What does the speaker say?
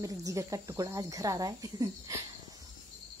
मेरे जिगर का टुकड़ा आज घर आ रहा है।